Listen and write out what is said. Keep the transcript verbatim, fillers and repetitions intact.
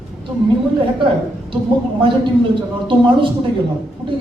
तर मी म्हणलं, हे काय? तर मग माझ्या टीमला विचारलं, तो माणूस कुठे गेला, कुठे?